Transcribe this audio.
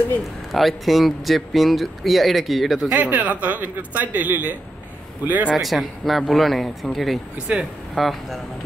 I think যে pin ইয়া, এটা কি? এটা তো জিরো না। সাইড লইলে ভুলে গেছে। আচ্ছা, না ভুলো নাই, I think এটাই। হইছে। হ্যাঁ।